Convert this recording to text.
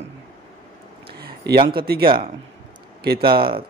Yang ketiga, kita